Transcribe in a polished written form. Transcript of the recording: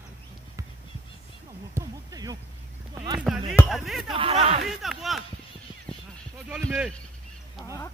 Linda, linda, linda bola, linda bola. Tô de olho meio.